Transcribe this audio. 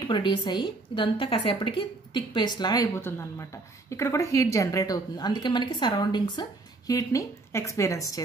Produce అయ్యి ఇదంతా కాసేపటికి థిక్ పేస్ట్ లాగా అయిపోతుంది అనమాట. ఇక్కడ కూడా హీట్ జనరేట్ అవుతుంది, అందుకే మనకి సరౌండింగ్స్ హీట్ని ఎక్స్పీరియన్స్ చేస్తుంది.